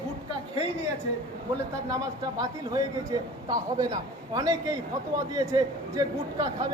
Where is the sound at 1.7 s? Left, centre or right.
Centre.